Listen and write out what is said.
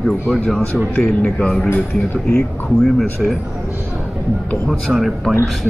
के ऊपर, जहाँ से वो तेल निकाल रही होती हैं। तो एक कुएं में से बहुत सारे पाइप्स।